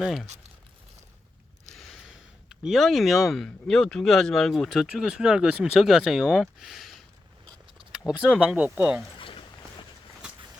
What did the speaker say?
네. 이왕이면 이 두 개 하지 말고 저쪽에 수정할 거 있으면 저기 하세요. 없으면 방법 없고.